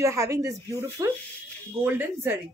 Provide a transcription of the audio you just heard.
You are having this beautiful golden zari.